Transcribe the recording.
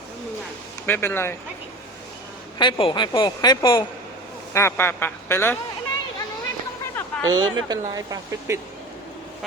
ไม่เป็นไร ให้โผล่ให้โผล่ให้โผล่ อ่ะไปไปไปเลย แม่อีกอันนึงไม่ต้องให้ป๊าป๊า เออ ไม่เป็นไรไปปิดปิด。